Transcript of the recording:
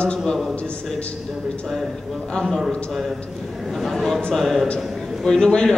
2 hours, they said they're retired. Well, I'm not retired, and I'm not tired. But you know, when you